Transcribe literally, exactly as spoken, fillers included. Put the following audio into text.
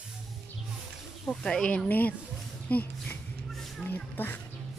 Oh, kainit. Eh, init pa.